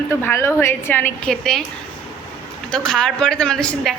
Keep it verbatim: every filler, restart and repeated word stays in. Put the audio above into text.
তো ভালো হয়েছে অনেক খেতে। তো খাওয়ার পরে তোমাদের সাথে দেখা।